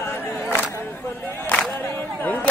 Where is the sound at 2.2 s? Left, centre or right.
Left.